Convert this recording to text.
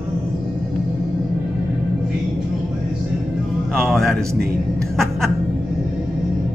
Oh, that is neat.